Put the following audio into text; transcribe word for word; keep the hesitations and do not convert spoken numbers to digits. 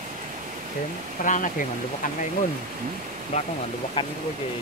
Den pernah ge nggon luwekan kae ngun. Hmm? Mlaku nggon luwekan kuwi iki.